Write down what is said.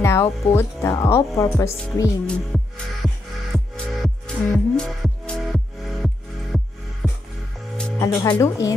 Now put the all-purpose cream. Halu-haluin.